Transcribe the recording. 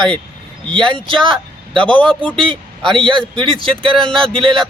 आहेत. यांच्या दबावापोटी आणि या पीडित शेतकऱ्यांना दिलेल्या.